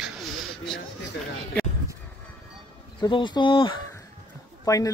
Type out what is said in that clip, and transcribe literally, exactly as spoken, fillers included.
तो दोस्तों फाइनली।